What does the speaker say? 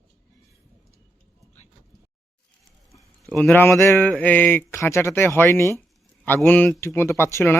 বন্ধুরা, আমাদের এই খাঁচাটাতে হয়নি, আগুন ঠিকমতো পাচ্ছিল না।